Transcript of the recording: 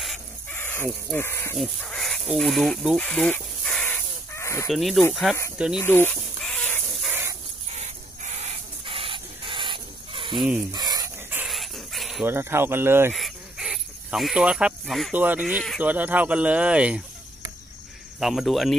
โอ้โอ้โอ้ โอ้ดุดุดุ ตัวนี้ดุครับตัวนี้ดุ ตัวเท่าๆกันเลย สองตัวครับสองตัวตรงนี้ตัวเท่าๆกันเลย เรามาดูอันนี้